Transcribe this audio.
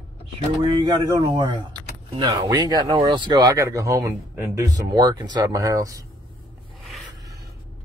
Sure, we ain't got to go nowhere else. No, we ain't got nowhere else to go. I got to go home and do some work inside my house.